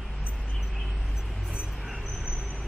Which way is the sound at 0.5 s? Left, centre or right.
Centre.